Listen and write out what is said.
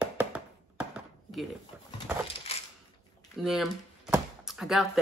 Get it. And then I got